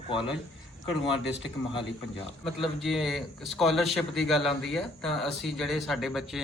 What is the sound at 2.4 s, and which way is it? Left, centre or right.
A man's voice, centre.